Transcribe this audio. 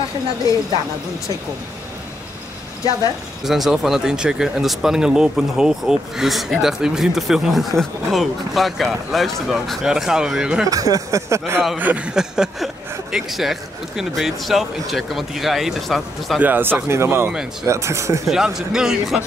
Naar de Dana doen zij komen. Jada. We zijn zelf aan het inchecken en de spanningen lopen hoog op. Dus ik dacht, ik begin te filmen. Oh, Paka, luister dan. Ja, daar gaan we weer hoor. Daar gaan we weer. Ik zeg, we kunnen beter zelf inchecken, want die rij, daar staan Ja, dat is echt niet normaal. Mensen. Ja, Dus Jade zegt, nee, we gaan.